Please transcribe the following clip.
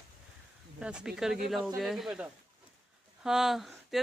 मेरा स्पीकर गीला हो गया है। हाँ।